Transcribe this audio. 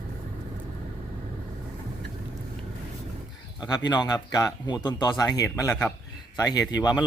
เอาครับพี่น้องครับกะฮู้ต้นตอสาเหตุมันแหละครับ สาเหตุที่ว่ามัน